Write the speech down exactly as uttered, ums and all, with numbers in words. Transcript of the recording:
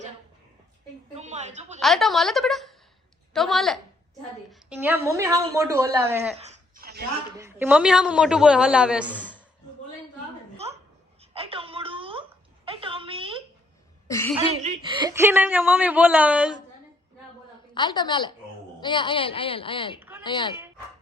હાલે ટોમ, હાલે તો બેટા, ટોમ હાલે. અહીંયા મમ્મી હામું મોઢું હલાવે હે. એ મમ્મી હામું મોઢું બોલ હલાવે છે. એ ટોમડું, એ ટોમી. એને એમ કે મમ્મી બોલાવે છે. હાલ ટોમી, હાલે. અહીંયા, અહીંયા, અહીંયા, અહીંયા, અહીંયા.